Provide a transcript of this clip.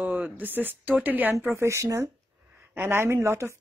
This is totally unprofessional and I'm in lot of